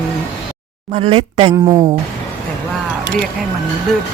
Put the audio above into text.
เมล็ดแตงโม แต่ว่าเรียกให้มันลื่น